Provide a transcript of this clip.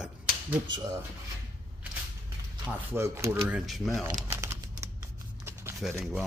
Oops, high flow 1/4 inch male fitting. Well,